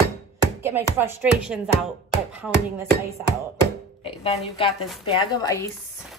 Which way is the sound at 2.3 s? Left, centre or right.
Centre.